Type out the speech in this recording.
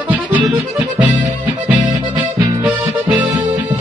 (no speech)